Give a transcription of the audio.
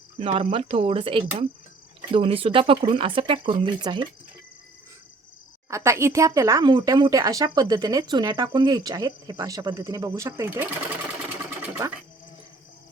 Normal थोडंसं एकदम दोन्हीसुद्धा पकडून असं पॅक करून घ्यायचं आहे. आता इथे आपल्याला मोठ्या मोठ्या अशा पद्धतीने चुन्या टाकून घ्यायच्या आहेत. हे पहा, अशा पद्धतीने बघू शकता इथे. हे पहा.